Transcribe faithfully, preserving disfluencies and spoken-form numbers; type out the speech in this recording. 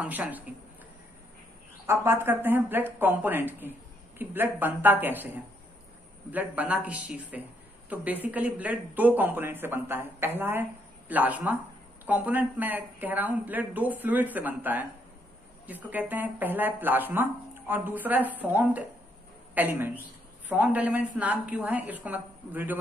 Functions की। अब बात करते हैं ब्लड कंपोनेंट की, कि ब्लड बनता कैसे है, ब्लड बना किस चीज से है। तो बेसिकली ब्लड दो कंपोनेंट से बनता है। पहला है प्लाज्मा। कंपोनेंट मैं कह रहा हूं ब्लड दो फ्लूइड से बनता है, जिसको कहते हैं, पहला है प्लाज्मा और दूसरा है formed elements. Formed elements नाम क्यों है इसको मैं वीडियो में।